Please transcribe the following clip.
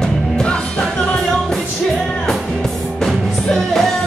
Оставь на моем плече след.